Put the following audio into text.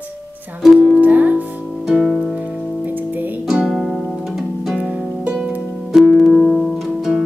Samen met de octaaf. Met de D.